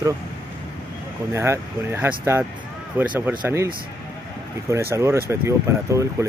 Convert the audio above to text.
Con el hashtag Fuerza Fuerza Nils y con el saludo respectivo para todo el colectivo.